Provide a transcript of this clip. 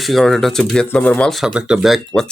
কারণ এটা হচ্ছে ভিয়েতনামের মাল, সাথে একটা ব্যাগ পাচ্ছেন।